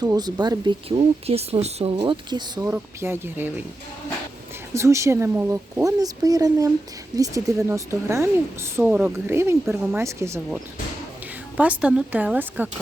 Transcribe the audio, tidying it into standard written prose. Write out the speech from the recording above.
Соус барбекю кисло-солодкий 45 гривень. Згущене молоко незбиране 290 грамів 40 гривень, Первомайський завод. Паста нутелла з какао.